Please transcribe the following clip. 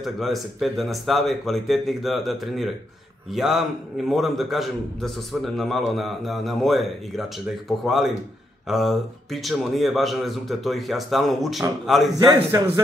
25 da nastave kvalitetnih da treniraju. Ja moram da kažem, da se osvrnem na malo na moje igrače, da ih pohvalim. Pričamo, nije važan rezultat, to ih ja stalno učim, ali Jeste, ali za